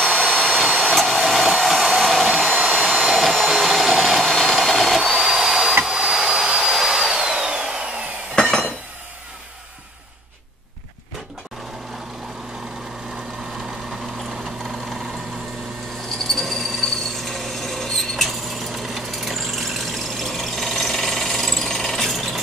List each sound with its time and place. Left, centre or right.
0.1 s vacuum cleaner: right
0.9 s a sound: centre
1.9 s hair dryer: centre
3.0 s vacuum cleaner: centre
3.9 s a sound: centre
5.9 s vacuum cleaner: centre
6.6 s a sound: centre
14.4 s vehicle: centre
16.1 s tools: centre